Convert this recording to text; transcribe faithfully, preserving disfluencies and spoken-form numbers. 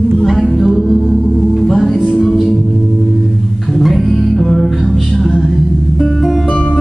Like nobody's loved you, come rain or come shine.